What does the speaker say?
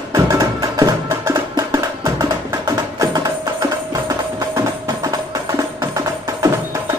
(no speech)